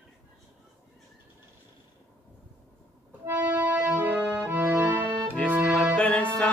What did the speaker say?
जिस्म।